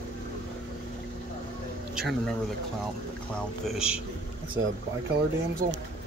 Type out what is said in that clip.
I'm trying to remember the clownfish. That's a bicolor damsel.